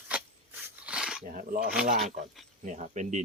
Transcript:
เนี่ยครับเลาะข้างล่างก่อนเนี่ยครับเป็นดิน